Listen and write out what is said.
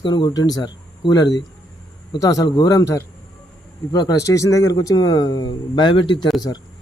కొట్టిండు సార్ కూలర్ది మొత్తం. అసలు ఘోరం సార్. ఇప్పుడు అక్కడ స్టేషన్ దగ్గరకు వచ్చి భయపెట్టిస్తాను సార్.